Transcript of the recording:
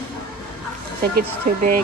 I think it's too big.